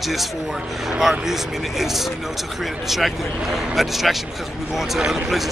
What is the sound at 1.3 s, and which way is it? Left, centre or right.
Speech, centre.